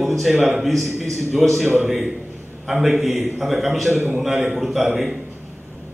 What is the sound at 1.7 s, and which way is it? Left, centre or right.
A man's voice, centre.